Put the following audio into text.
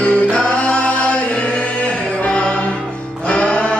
나의 왕.